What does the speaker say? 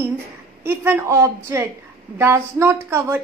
Means if an object does not cover